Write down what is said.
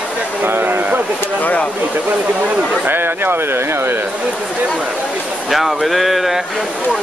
Guarda che l'hanno pulita, guarda che meraviglia. Andiamo a vedere, andiamo a vedere. Andiamo a vedere.